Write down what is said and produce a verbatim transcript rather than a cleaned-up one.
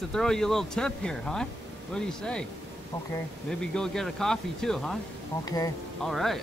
To throw you a little tip here, huh? What do you say? Okay. Maybe go get a coffee too, huh? Okay. All right.